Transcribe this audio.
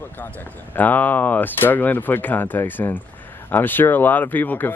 Put contacts in. Oh, struggling to put contacts in. I'm sure a lot of people could.